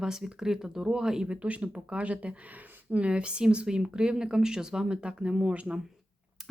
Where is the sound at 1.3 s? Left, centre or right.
Right; by 4.9 s centre.